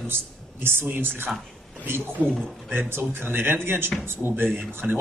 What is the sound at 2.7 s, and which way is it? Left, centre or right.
Speech, right.